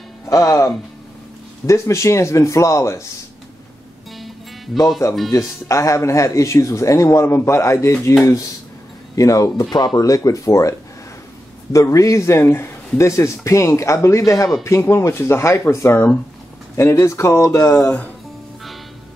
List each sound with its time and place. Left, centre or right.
0.3 s speech: left
5.3 s speech: left
9.1 s speech: left
17.0 s speech: left